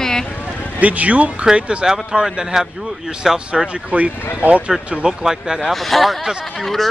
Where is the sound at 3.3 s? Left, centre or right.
Centre.